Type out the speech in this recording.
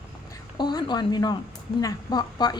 อ่อนๆ พี่น้อง นี่นะ เปาะเปาะ